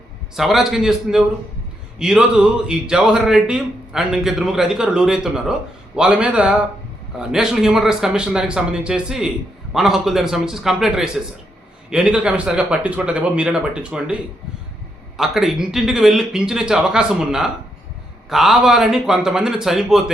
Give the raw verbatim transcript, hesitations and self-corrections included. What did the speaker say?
శవరాజకీయం చేస్తుంది ఎవరు? ఈరోజు ఈ జవహర్ రెడ్డి అండ్ ఇంకిద్దరు ముగ్గురు అధికారులు ఎవరైతే ఉన్నారో వాళ్ళ మీద national human rights commission దానికి సంబంధించేసి, మానవ హక్కుల దానికి సంబంధించి కంప్లైంట్ రేస్ చేశారు. ఎన్నికల కమిషన్ సరిగా పట్టించుకోవట్లేదు, మీరైనా పట్టించుకోండి. అక్కడ ఇంటింటికి వెళ్ళి పింఛన్ ఇచ్చే అవకాశం ఉన్నా కావాలని కొంతమందిని చనిపోతే.